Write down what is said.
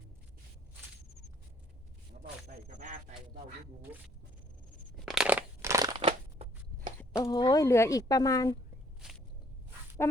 เบ้าไปกระบ้าไปเบ้าดูดู โอ้ยเหลืออีกประมาณ